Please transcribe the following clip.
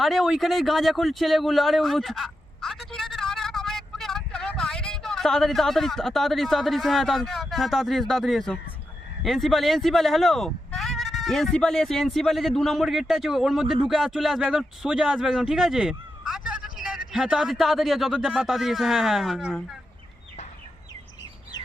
আরে ওইখানেই গাঁজাখোর ছেলেগুলো। আরে আচ্ছা ঠিক আছে, রাখ, আমরা এক্ষুনি আসছি, আমরা বাইরেই তো। তাড়াতাড়ি তাড়াতাড়ি তাড়াতাড়ি তাড়াতাড়ি এসো, হ্যাঁ তাড়াতাড়ি, হ্যাঁ তাড়াতাড়ি এসো, তাড়াতাড়ি এসো। এনসিপাল, এনসিপাল, হ্যালো, এনসিপালে এসো। এনসিপালে যে 2 নম্বর গেটটা আছে ওর মধ্যে ঢুকে চলে আসবে, একদম সোজা আসবে একদম, ঠিক আছে? আচ্ছা আচ্ছা ঠিক আছে। হ্যাঁ তাড়াতাড়ি তাড়াতাড়ি, যত তাড়াতাড়ি এসো। হ্যাঁ হ্যাঁ হ্যাঁ হ্যাঁ।